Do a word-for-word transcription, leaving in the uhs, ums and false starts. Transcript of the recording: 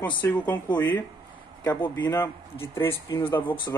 Consigo concluir que a bobina de três pinos da Volkswagen.